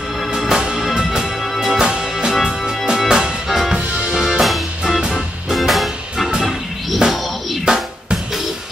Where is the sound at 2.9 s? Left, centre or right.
Centre.